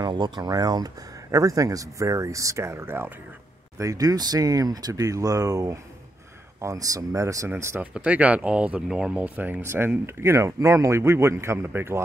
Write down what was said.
Look around. Everything is very scattered out here. They do seem to be low on some medicine and stuff, but they got all the normal things. And, you know, normally we wouldn't come to Big Lots.